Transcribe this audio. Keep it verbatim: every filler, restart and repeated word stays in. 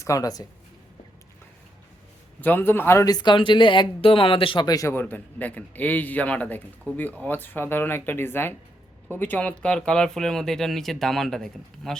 Discount আছে। জমজম আরও discount চাইলে একদম আমাদের শপে এসে পড়বেন। দেখেন এই জামাটা দেখেন, খুবই অসাধারণ একটা ডিজাইন, খুবই চমৎকার কালারফুলের মধ্যে। এটার নিচের দামানটা দেখেন।